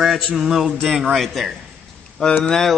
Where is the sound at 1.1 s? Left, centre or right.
Centre.